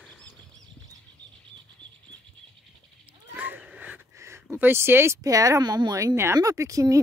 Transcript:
Você espera a mamãe, né, meu pequenininho?